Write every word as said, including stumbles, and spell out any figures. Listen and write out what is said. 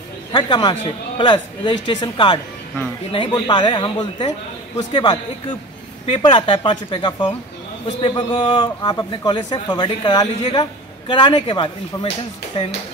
Third का marksheet plus registration card, ये नहीं बोल पा रहे हैं हम बोलते हैं। उसके बाद एक पेपर आता है पाँच रुपये का फॉर्म, उस पेपर को आप अपने कॉलेज से फॉरवर्डिंग करा लीजिएगा। कराने के बाद इंफॉर्मेशन सेंड।